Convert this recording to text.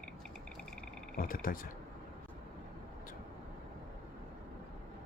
아, 됐다 이제. 자.